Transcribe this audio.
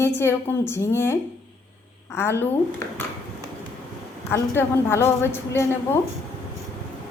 নিয়েছি এরকম ঝিঙে, আলু। আলুটা এখন ভালোভাবে ছুলে নেব।